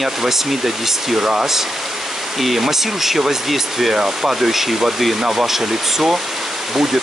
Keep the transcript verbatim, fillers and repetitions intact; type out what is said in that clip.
От восьми до десяти раз. И массирующее воздействие падающей воды на ваше лицо будет.